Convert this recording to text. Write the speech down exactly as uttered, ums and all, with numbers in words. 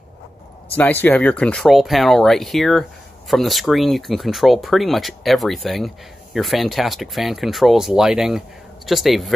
It's nice you have your control panel right here. From the screen, you can control pretty much everything. Your fantastic fan controls, lighting. It's just a very